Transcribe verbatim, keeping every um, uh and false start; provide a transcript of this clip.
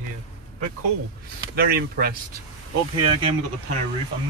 Here. But cool, very impressed. Up here again, we've got the pano roof. I'm